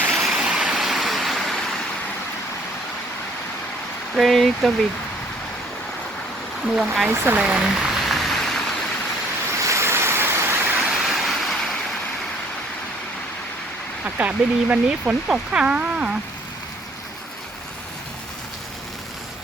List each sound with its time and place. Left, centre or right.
0.1 s vehicle: centre
4.1 s speech: centre
6.7 s speech: centre
7.3 s a sound: centre
9.6 s vehicle: right
10.8 s vehicle: centre
14.2 s speech: right